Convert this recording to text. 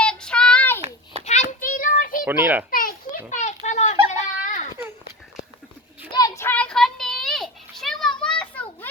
ด็กชายทันจิโร่ที่ คนนี้ล่ะ แตกขี้แตกตลอดเวลา เด็กชายคนนี้ ชื่อว่าว่าสุข